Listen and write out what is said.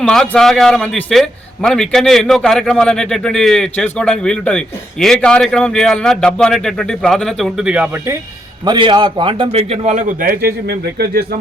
మాకు సహకారం అందిస్తే మనం ఇక్కడనే ఎన్నో కార్యక్రమాలు అనేటటువంటి చేసుకోవడానికి వీలుంటుంది. ఏ కార్యక్రమం చేయాలన్నా డబ్బు అనేటటువంటి ప్రాధాన్యత ఉంటుంది. కాబట్టి మరి ఆ క్వాంటమ్ పెన్షన్ వాళ్ళకు దయచేసి మేము రిక్వెస్ట్ చేస్తున్నాం.